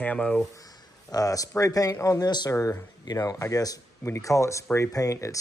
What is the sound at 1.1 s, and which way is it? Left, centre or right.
Speech, left.